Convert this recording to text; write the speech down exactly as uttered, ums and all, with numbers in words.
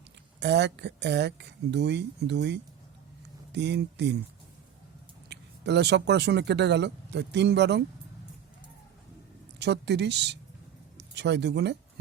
এক এক দুই দুই তিন তিন। তাহলে সব কটা শূন্য কেটে গেল। তো তিন বারং ছত্রিশ, ছয় দুগুণে।